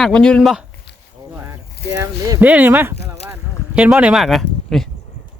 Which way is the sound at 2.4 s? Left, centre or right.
Right.